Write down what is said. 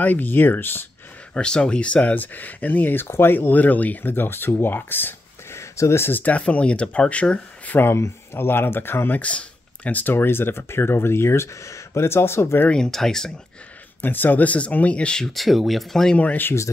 Years, or so he says, and he is quite literally the ghost who walks. So this is definitely a departure from a lot of the comics and stories that have appeared over the years, but it's also very enticing. And so this is only issue 2. We have plenty more issues to